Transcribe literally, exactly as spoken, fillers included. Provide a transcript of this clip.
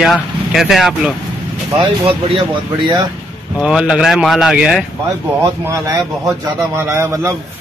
क्या कैसे हैं आप लोग? भाई बहुत बढ़िया, बहुत बढ़िया। और लग रहा है माल आ गया है। भाई बहुत माल आया, बहुत ज्यादा माल आया, मतलब।